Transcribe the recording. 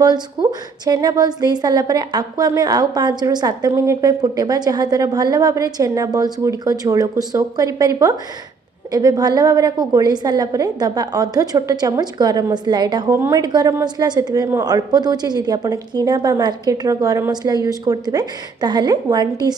ବଲ୍ସକୁ। ଛେନା balls ଦେଇ ସାରିଲା ପରେ ଆକୁ ଆମେ ଆଉ 5ରୁ 7 ମିନିଟ୍ ପାଇଁ ଫୁଟେଇବା, ଯାହାଦ୍ୱାରା ଭଲ ଭାବରେ ଛେନା ବଲ୍ସ ଗୁଡ଼ିକ ଝୋଳକୁ ସୋକ୍ କରିପାରିବ। ଏବେ ଭଲ ଭାବରେ ଆକୁ ଗୋଳେଇ ସାରିଲା ପରେ ଦେବା ଅଧ ଛୋଟ ଚାମଚ ଗରମ ମସଲା। ଏଇଟା ହୋମମେଡ଼୍ ଗରମ ମସଲା, ସେଥିପାଇଁ ମୁଁ ଅଳ୍ପ ଦେଉଛି। ଯଦି ଆପଣ କିଣା ବା ମାର୍କେଟର ଗରମ ମସଲା ୟୁଜ୍ କରୁଥିବେ, ତାହେଲେ 1 ଟି।